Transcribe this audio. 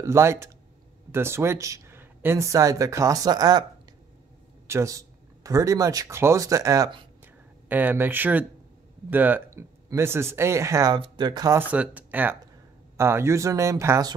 Light the switch inside the Kasa app. Just pretty much close the app and make sure the Mrs. A have the Kasa app username, password.